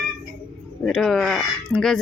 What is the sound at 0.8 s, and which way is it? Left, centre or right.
Speech, centre.